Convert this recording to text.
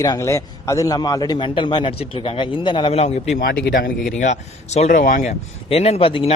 அது இல்லாமல் already mental மாதிரி நடிச்சிட்டு இருக்காங்க. இந்த நிலமையில அவங்க எப்படி மாட்டிக்கிட்டாங்கன்னு கேட்குறீங்களா? சொல்கிறேன் வாங்க. என்னன்னு பார்த்தீங்கன்னா,